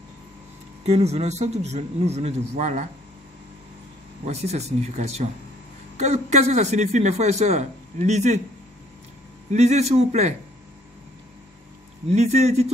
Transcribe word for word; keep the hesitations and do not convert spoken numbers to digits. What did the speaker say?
Que nous venons, sans doute nous venons de voir là. Voici sa signification. Qu'est-ce que ça signifie, mes frères et sœurs? Lisez. Lisez, s'il vous plaît. Lisez, dites.